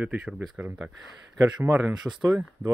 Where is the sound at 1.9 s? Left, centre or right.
Centre.